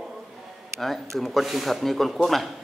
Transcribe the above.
Đấy, từ một con chim thật như con cuốc này.